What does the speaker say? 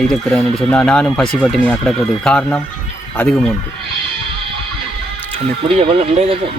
இருக்கிறேன்னு சொன்னால் நானும் பசி பட்டினியாக கிடக்கிறதுக்கு காரணம் அதுவும் உண்டு. முடிய.